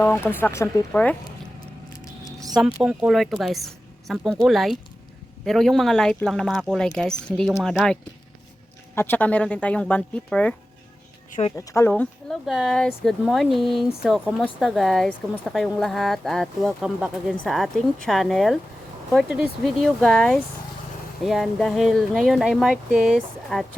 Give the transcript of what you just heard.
Construction paper. 10 color to, guys. 10 kulay. Pero yung mga light lang na mga kulay, guys, hindi yung mga dark. At saka meron din tayong bond paper. Short at saka long. Hello guys, good morning. So, kumusta guys? Kumusta kayong lahat? At welcome back again sa ating channel. For today's video guys, ayan, dahil ngayon ay Martes at